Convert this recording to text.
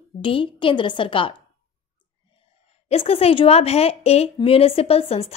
D केंद्र सरकार। इसका सही जवाब है ए म्यूनिसिपल संस्था।